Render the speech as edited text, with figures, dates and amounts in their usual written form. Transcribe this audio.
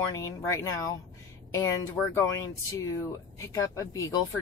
Morning right now, and we're going to pick up a beagle for